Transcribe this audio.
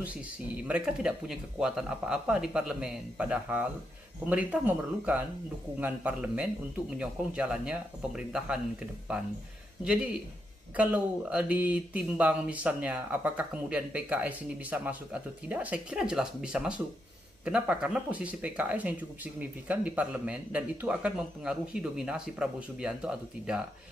Sisi mereka tidak punya kekuatan apa-apa di parlemen, padahal pemerintah memerlukan dukungan parlemen untuk menyokong jalannya pemerintahan ke depan. Jadi kalau ditimbang misalnya apakah kemudian PKS ini bisa masuk atau tidak, saya kira jelas bisa masuk. Kenapa? Karena posisi PKS yang cukup signifikan di parlemen dan itu akan mempengaruhi dominasi Prabowo Subianto atau tidak.